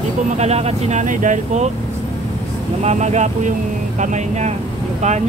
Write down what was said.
Hindi po makalakad si nanay dahil po namamaga po yung kamay niya, yung paa niya.